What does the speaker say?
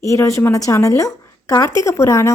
ఈరోజు మన ఛానల్లో కార్తీక పురాణం.